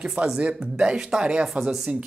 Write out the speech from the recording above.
Que fazer 10 tarefas assim.